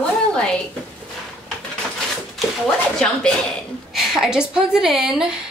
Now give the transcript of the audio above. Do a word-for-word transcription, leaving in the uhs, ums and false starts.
I wanna like, I wanna jump in. I just plugged it in.